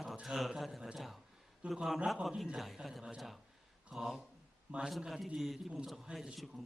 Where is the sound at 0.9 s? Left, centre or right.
Centre.